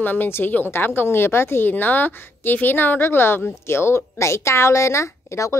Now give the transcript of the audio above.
Mà mình sử dụng cám công nghiệp á, thì nó chi phí nó rất là kiểu đẩy cao lên á, thì đâu có.